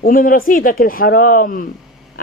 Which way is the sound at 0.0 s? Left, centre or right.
Left.